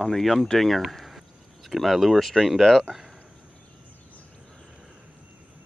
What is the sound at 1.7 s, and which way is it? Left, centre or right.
Speech, centre.